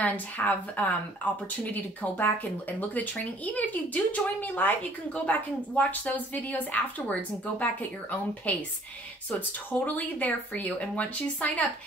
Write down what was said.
have opportunity to go back and look at the training. Even if you do join me live, you can go back and watch those videos afterwards and go back at your own pace. So it's totally there for you. And once you sign up,